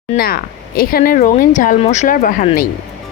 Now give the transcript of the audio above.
না, এখানে রঙিন ঝাল মশলার বাহার নেই।